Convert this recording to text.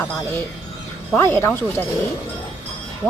ဘာလဲ။ဝရဲ့တောင်းဆိုချက်တွေ။